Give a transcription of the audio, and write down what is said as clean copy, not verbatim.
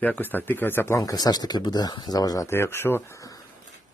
Якось так, тільки ця планка все ж таки буде заважати. Якщо